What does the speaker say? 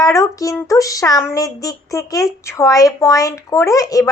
এবারও কিন্তু সামনের দিক থেকে 6 পয়েন্ট করে। এবার।